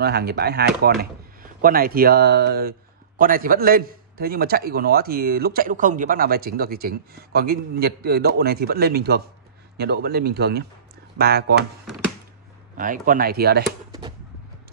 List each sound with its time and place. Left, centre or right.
0.0 s a man's voice: right
12.7 s a man's voice: right